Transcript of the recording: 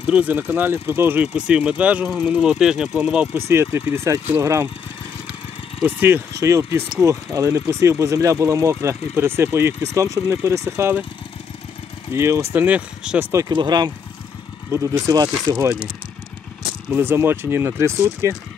Друзі, на каналі продовжую посів медвежого. Минулого тижня планував посіяти 50 кг ось ці, що є в піску, але не посіяв, бо земля була мокра і пересипав їх піском, щоб не пересихали. І остальних ще 100 кг буду досівати сьогодні. Були замочені на 3 сутки.